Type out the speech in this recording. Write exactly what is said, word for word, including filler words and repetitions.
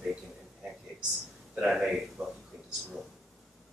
Bacon and pancakes that I made while he cleaned his room.